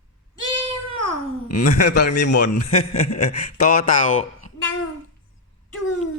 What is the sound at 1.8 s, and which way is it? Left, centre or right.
Speech, left.